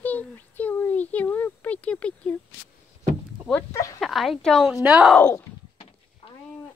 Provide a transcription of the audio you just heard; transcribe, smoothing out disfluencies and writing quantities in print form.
What the? I don't know. I'm.